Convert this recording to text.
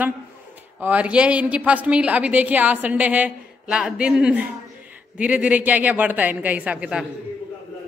और ये है इनकी फर्स्ट मील। अभी देखिए आज संडे है, दिन धीरे धीरे क्या क्या बढ़ता है इनका हिसाब किताब।